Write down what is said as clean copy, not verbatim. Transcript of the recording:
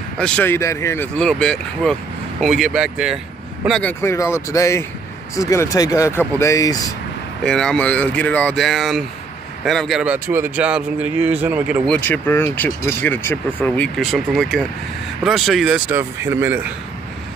I'll show you that here in a little bit. Well, when we get back there. We're not gonna clean it all up today. This is gonna take a couple days, and I'm gonna get it all down. And I've got about two other jobs I'm gonna use, and I'm gonna get a wood chipper and get a chipper for a week or something like that. But I'll show you that stuff in a minute.